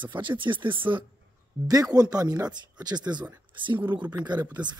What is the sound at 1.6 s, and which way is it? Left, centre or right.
Speech, right.